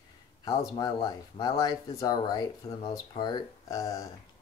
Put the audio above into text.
How's my life? My life is alright for the most part.